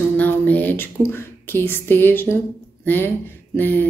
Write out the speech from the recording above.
Médico que esteja, né,